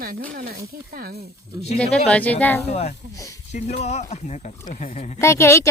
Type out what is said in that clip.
Để tôi bỏ chị ra. Xin lỗi. Tay cái.